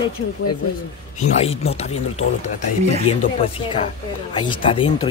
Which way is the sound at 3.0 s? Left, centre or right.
Centre.